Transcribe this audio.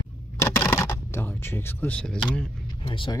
Dollar Tree exclusive, isn't it? Alright, so I